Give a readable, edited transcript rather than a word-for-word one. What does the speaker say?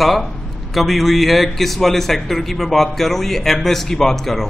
कमी हुई है। किस वाले सेक्टर की मैं बात कर रहा हूँ? ये MS की बात कर रहा हूँ।